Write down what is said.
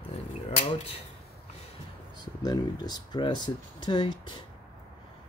And you're out. So then we just press it tight.